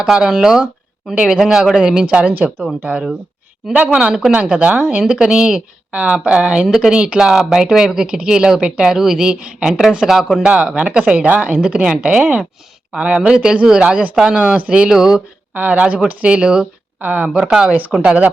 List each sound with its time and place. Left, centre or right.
0.0 s a woman's voice: centre; by 5.0 s right
5.0 s speech: centre
6.7 s speech: centre
6.9 s speech: centre
10.0 s speech: centre
10.4 s a woman's voice: centre
15.5 s a woman's voice: right
17.3 s a woman's voice: centre